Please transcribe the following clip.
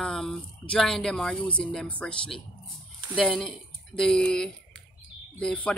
drying them or using them freshly. Then the